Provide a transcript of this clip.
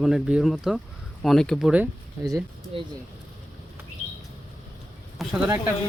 বিয়ের মতো অনেকে পড়ে। এই যে অসাধারণ একটা।